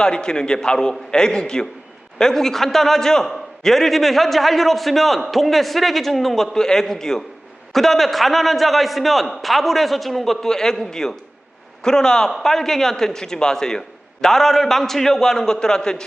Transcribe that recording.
가리키는 게 바로 애국이요. 애국이 간단하죠? 예를 들면 현재 할 일 없으면 동네 쓰레기 줍는 것도 애국이요. 그 다음에 가난한 자가 있으면 밥을 해서 주는 것도 애국이요. 그러나 빨갱이한테는 주지 마세요. 나라를 망치려고 하는 것들한테는.